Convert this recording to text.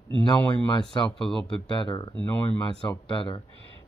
Knowing myself a little bit better, knowing myself better.